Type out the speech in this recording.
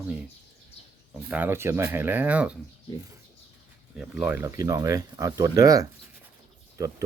นี่หลวงตาเราเขียนไว้ให้แล้ว เรียบร้อยแล้วพี่น้องเอ้ยเอาจดเด้อ จด